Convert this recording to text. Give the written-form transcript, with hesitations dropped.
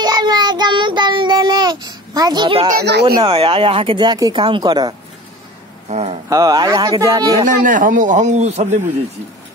ओ नहीं, आइ अहाँके जाके काम कर। हाँ, आइ अहाँके जाके। नहीं नहीं, हम ओ सब नहीं बुझै छी।